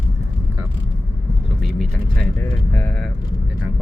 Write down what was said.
ครับโชคดีมีตังชัยเด้อครับเดินทาง